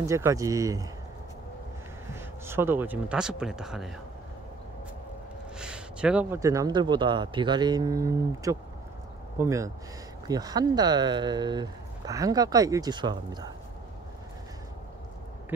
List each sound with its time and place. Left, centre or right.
0.0 s speech: centre
2.1 s speech: centre
5.6 s speech: centre